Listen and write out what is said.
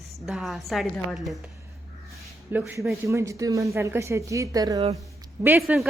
10, 10:30 वाजलेत. लक्ष्मीची म्हणजे तुम्ही म्हणताल कशाची, तर बेसन.